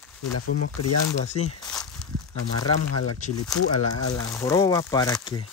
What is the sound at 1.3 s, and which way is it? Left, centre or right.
Speech, centre.